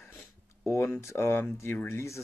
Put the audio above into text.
Und die Releases.